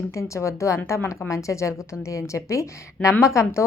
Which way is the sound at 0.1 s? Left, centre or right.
Left.